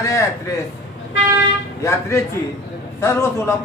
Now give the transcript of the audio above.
यात्रेची सर्व सोलापूर.